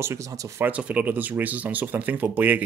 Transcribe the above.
Because had to fight off a lot of those races and so forth. And think for Boyega.